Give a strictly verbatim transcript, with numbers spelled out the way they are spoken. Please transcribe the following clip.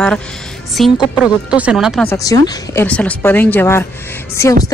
Cinco productos en una transacción, se los pueden llevar. Si a usted